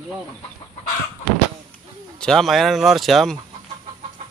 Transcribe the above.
Jam ayeuna lor jam.